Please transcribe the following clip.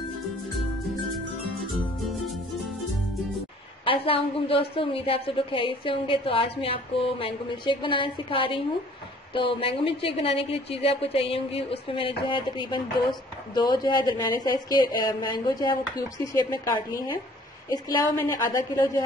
अस्सलाम वालेकुम दोस्तों, उम्मीद है आप सब लोग खैरियत से होंगे। तो आज मैं आपको mango milk shake बनाना सिखा रही हूँ। तो mango milk shake बनाने के लिए चीज़ें आपको चाहिए होंगी, उसमें मैंने जो है तकरीबन दो जो है दरमियाने साइज़ के मैंगो जो है वो क्यूब्स की शेप में काट ली हैं। इसके अलावा मैंने आधा किलो जो है।